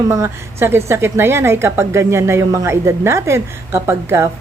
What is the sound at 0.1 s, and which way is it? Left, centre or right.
A woman's voice, right.